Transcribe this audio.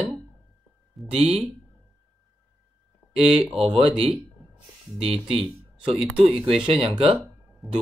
D A over dt. So itu equation yang kedua.